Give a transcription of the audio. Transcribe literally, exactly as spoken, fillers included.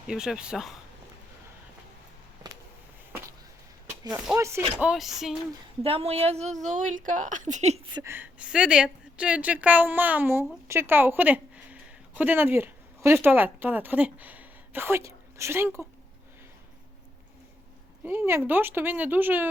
І вже все. Вже осінь, осінь. Де моя зозулька? Дивіться, сидить. Чекав маму. Чекав. Ходи. Ходи на двір. Ходи в туалет, в туалет, ходи. Виходь, швиденько. Він як дощ, то він не дуже.